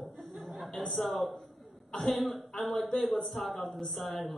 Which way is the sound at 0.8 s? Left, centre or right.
Centre.